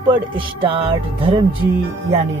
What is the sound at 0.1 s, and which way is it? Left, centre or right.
Speech, centre.